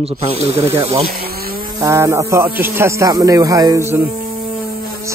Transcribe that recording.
Apparently we're going to get one. And I thought I'd just test out my new hose and